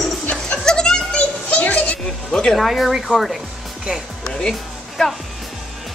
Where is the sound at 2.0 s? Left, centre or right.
Centre.